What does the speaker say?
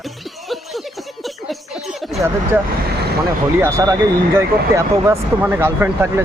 যাদের যা মানে হোলি আসার আগে এনজয় করতে এত ব্যস্ত, মানে গার্লফ্রেন্ড থাকলে।